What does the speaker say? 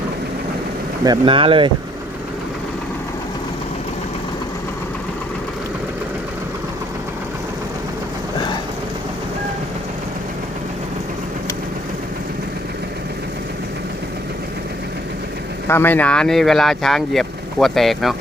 แบบหนาเลย ถ้าไม่หนานี่เวลาช้างเหยียบกลัวแตกเนาะ